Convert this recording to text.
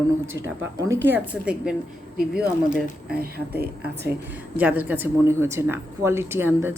হচ্ছে এটা। বা অনেকেই আছে দেখবেন রিভিউ আমাদের হাতে আছে, যাদের কাছে মনে হয়েছে না কোয়ালিটি আন্দাজ।